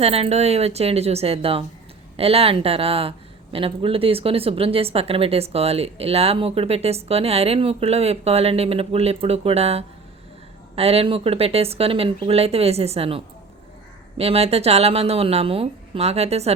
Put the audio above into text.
సరేండో వచ్చేయండి చూసేద్దాం. ఎలా అంటారా? మినపగుళ్ళు తీసుకొని శుభ్రం చేసి పక్కన పెట్టేసుకోవాలి. ఇలా మూకుడు పెట్టేసుకొని ఐరన్ మూకుడులో వేపుకోవాలండి మినపగుళ్ళు. ఎప్పుడు కూడా ఐరన్ మూకుడు పెట్టేసుకొని మినపగుళ్ళు అయితే వేసేసాను. మేమైతే చాలామంది ఉన్నాము, మాకైతే.